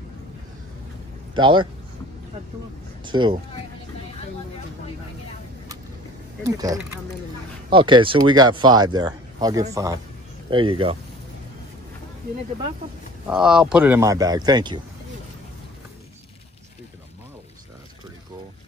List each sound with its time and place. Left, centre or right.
1.3 s speech: centre
3.1 s speech: centre
6.4 s speech: centre
13.3 s speech: centre